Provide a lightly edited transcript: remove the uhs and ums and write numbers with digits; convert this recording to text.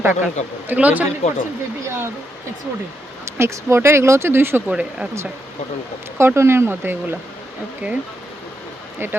টাকা। এগুলো হচ্ছে এক্সপোর্টের, এগুলো হচ্ছে 200 করে। আচ্ছা, কটনের মধ্যে এগুলো। ওকে, এটা।